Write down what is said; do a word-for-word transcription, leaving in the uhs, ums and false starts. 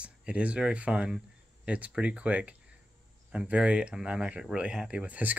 It is very fun. It's pretty quick. I'm very, I'm, I'm actually really happy with this.